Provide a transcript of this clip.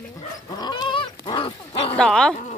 Đỏ.